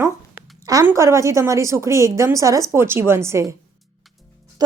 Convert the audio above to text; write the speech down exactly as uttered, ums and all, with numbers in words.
આમ કરવાથી તમારી સુખડી એકદમ સરસ પોચી બનશે. તો.